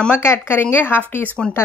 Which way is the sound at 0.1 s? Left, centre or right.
Left.